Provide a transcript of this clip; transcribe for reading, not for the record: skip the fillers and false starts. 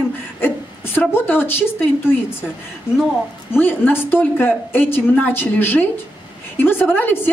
Сработала чистая интуиция. Но мы настолько этим начали жить, и мы собрали все.